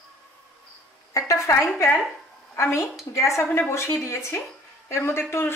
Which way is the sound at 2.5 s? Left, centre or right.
Left.